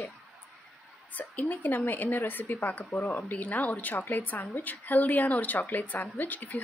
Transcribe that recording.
So இன்றைக்கி நம்ம என்ன ரெசிபி பார்க்க போகிறோம் அப்படின்னா ஒரு சாக்லேட் சாண்ட்விச், ஹெல்த்தியான ஒரு chocolate sandwich. If you